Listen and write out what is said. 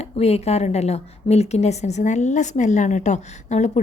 ഉപയോഗിക്കാറുണ്ടല്ലോ മിൽക്കിന്റെ essence, നല്ല സ്മെല്ലാണ് കേട്ടോ. നമ്മൾ.